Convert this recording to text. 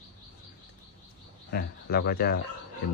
เราก็จะเห็น